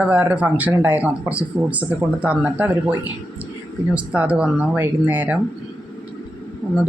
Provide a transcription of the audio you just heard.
വേറൊരു ഫംഗ്ഷൻ ഉണ്ടായിരുന്നു. അപ്പോൾ കുറച്ച് ഫ്രൂട്ട്സൊക്കെ കൊണ്ട് തന്നിട്ട് അവർ പോയി. പിന്നെ ഉസ്താദ് വന്നു വൈകുന്നേരം ഒന്ന്.